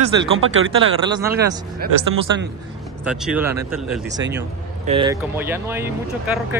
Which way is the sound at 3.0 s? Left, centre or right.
Centre.